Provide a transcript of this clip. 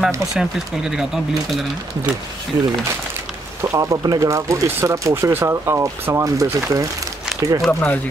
मैं आपको same piece खोल के दिखाता हूँ ब्लू कलर में। जी ये देखिए, तो आप अपने ग्राहक को इस तरह पोस्टर के साथ आप सामान बेच सकते हैं, ठीक है। पूरा अपना।